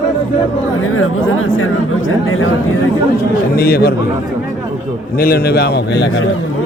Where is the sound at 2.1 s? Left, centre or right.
Left.